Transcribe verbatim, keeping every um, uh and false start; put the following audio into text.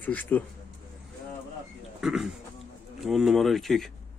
Uçtu. on numara erkek.